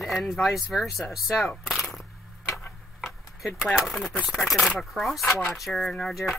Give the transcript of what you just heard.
And vice versa. So, could play out from the perspective of a crosswatcher, and our dear